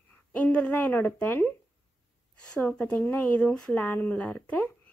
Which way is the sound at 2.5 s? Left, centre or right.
Centre.